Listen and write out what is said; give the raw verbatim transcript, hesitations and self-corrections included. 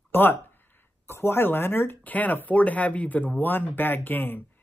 But Kawhi Leonard can't afford to have even one bad game.